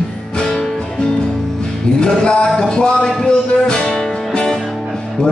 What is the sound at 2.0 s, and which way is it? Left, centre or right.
Music, left.